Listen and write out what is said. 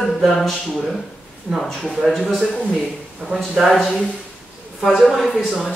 Da mistura, não, desculpa, é de você comer a quantidade, fazer uma refeição antes.